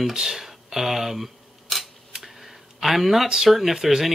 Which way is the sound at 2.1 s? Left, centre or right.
Centre.